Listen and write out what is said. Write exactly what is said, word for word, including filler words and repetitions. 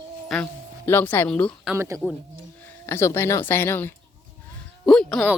เอาลองใส่บังดู เอามันจะอุ่น เอาส่งไปให้น้องใส่ให้น้องหน่อย อุ้ยเอาออก.